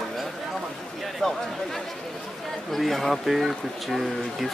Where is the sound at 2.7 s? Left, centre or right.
Centre.